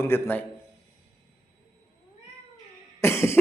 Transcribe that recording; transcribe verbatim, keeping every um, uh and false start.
देत नाही.